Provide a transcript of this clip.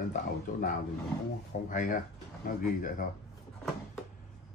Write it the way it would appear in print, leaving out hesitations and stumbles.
Tạo ở chỗ nào thì mình cũng không hay ha, nó ghi vậy thôi.